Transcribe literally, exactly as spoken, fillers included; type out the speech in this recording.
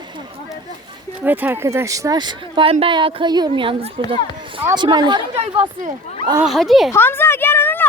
Evet arkadaşlar. Ben bayağı kayıyorum yalnız burada. Çimenli. Karınca yuvası. Aa, hadi. Hamza gel onunla.